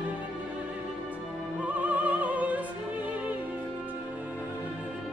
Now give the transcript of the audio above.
(no speech)